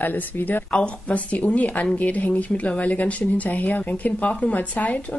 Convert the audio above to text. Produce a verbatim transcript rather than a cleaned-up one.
Alles wieder. Auch was die Uni angeht, hänge ich mittlerweile ganz schön hinterher. Ein Kind braucht nun mal Zeit.